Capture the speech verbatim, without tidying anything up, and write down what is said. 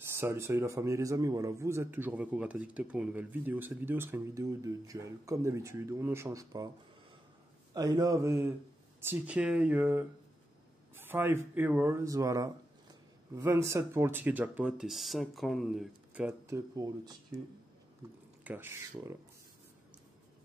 Salut, salut la famille et les amis, voilà, vous êtes toujours avec Ogrataddict pour une nouvelle vidéo. Cette vidéo sera une vidéo de duel, comme d'habitude, on ne change pas. I love uh, T K five Heroes, voilà. vingt-sept pour le ticket jackpot et cinquante-quatre pour le ticket cash, voilà.